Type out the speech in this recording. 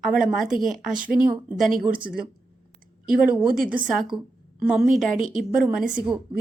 ಅವಳ ಮಾತಿಗೆ ಅಶ್ವಿನಿಯು ದನಿಗೂಡಿಸಿದ್ಲು. ಇವಳು ಓದಿದ್ದು ಸಾಕು, ಮಮ್ಮಿ ಡ್ಯಾಡಿ ಇಬ್ಬರು ಮನಸ್ಸಿಗೂ.